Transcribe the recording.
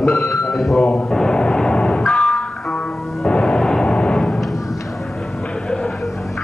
Look, Pong.